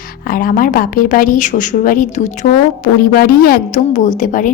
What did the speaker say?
আর আমার বাপের বাড়ি, শ্বশুর বাড়ি দুটো পরিবারই একদম বলতে পারেন।